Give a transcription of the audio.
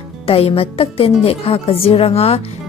Taima tak ten lehkha ka zir anga.